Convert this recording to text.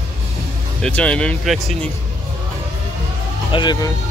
Et tiens, il y a même une plaque cynique. Ah, j'avais pas vu.